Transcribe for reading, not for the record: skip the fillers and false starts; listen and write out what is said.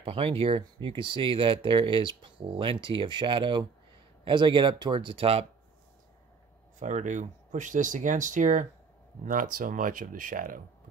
Behind here, you can see that there is plenty of shadow. As I get up towards the top, if I were to push this against here, not so much of the shadow.